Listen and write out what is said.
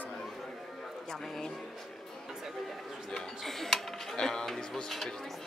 Yummy. Yeah. And this was vegetarian.